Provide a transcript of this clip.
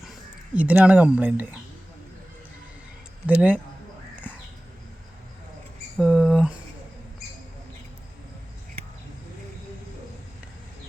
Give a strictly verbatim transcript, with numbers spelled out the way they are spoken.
ഇതിനാണ് കംപ്ലൈൻറ്റ്. ഇതിൽ.